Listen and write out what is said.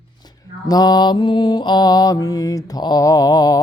나무 아미타.